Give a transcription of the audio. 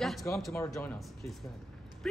Come tomorrow, join us. Please go ahead.